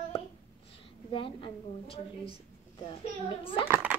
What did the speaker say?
Then I'm going to use the mixer.